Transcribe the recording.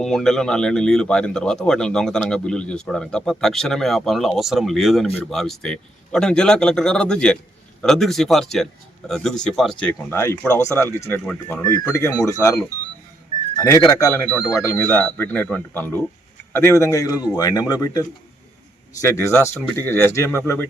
3 నెలలు 4 నెలలు నీళ్లు పారిన తర్వాత వాటిని దొంగతనంగా బిల్లులు చేసుకోవడానికి తప్ప తక్షణమే ఆ పనులు అవసరం లేదు అని మీరు భావిస్తే వాటిని జిల్లా కలెక్టర్ గారు రద్దు చేయాలి, రద్దుకు సిఫార్సు చేయాలి. రద్దుకు సిఫార్సు చేయకుండా ఇప్పుడు అవసరాలకు ఇచ్చినటువంటి పనులు ఇప్పటికే 3 సార్లు అనేక రకాలైనటువంటి వాటి మీద పెట్టినటువంటి పనులు, అదేవిధంగా ఈరోజు ONMలో పెట్టారు, state disaster mitigation SDMFలో పెట్టారు.